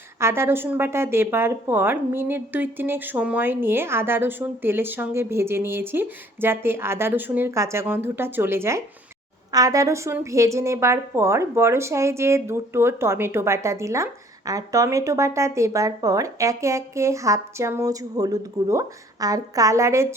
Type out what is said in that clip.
আদা রসুন বাটা দেবার পর মিনিট 2-3 সময় নিয়ে আদা রসুন তেলের সঙ্গে ভেজে নিয়েছি, যাতে আদা রসুনের কাঁচা গন্ধটা চলে যায়। আদা রসুন ভেজে নেবার পর বড় সাইজে দুটো টমেটো বাটা দিলাম। আর টমেটো বাটা দেবার পর একে একে হাফ চামচ হলুদ গুঁড়ো আর কালারের।